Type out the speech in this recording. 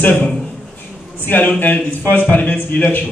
Sierra Leone held its first parliamentary election.